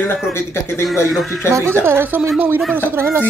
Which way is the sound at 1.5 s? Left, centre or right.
Right.